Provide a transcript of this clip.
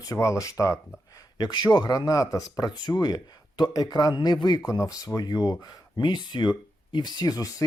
Працювала штатно. Якщо граната спрацює, то екран не виконав свою місію і всі зусилля.